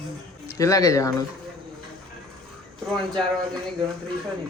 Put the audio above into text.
કેટલા વાગે જવાનું? 3-4 વાગ્યાની ગણતરી છે ને.